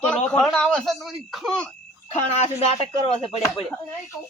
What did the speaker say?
તો લો પણ. ખણ આવે છે ને વળી ખણ. ખાણા આ છે, નાટક કરવા છે પડે પડે. ખણ આઈ કહું.